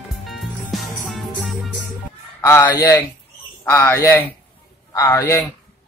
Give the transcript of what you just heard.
Ayeng, Ayeng, Ayeng.